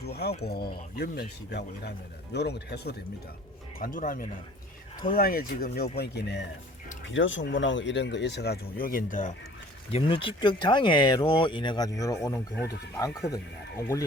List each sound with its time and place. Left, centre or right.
0.0 s speech: left
9.9 s speech: left